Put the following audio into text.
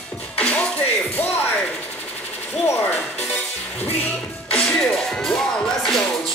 Okay, 5, 4, 3, 2, 1, let's go.